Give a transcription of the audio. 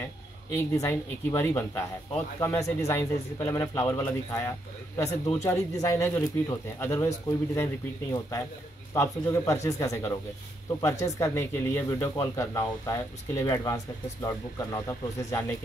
एक डिज़ाइन एक ही बार ही बनता है, बहुत कम ऐसे डिज़ाइन है। जैसे पहले मैंने फ्लावर वाला दिखाया, तो ऐसे दो चार ही डिज़ाइन है जो रिपीट होते हैं, अदरवाइज़ कोई भी डिज़ाइन रिपीट नहीं होता है। तो आप सोचोगे परचेज़ कैसे करोगे, तो परचेज़ करने के लिए वीडियो कॉल करना होता है, उसके लिए भी एडवांस करके स्लॉट बुक करना होता है। प्रोसेस जानने के।